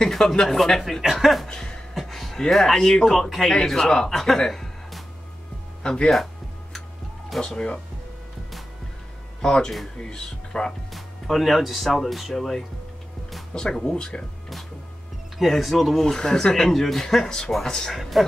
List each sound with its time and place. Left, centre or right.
0.0 s speech: centre
1.0 s speech: centre
1.5 s speech: centre
2.0 s a sound: centre
2.5 s speech: centre
7.2 s speech: centre
9.4 s speech: centre
10.9 s speech: centre
13.6 s speech: centre
15.3 s speech: centre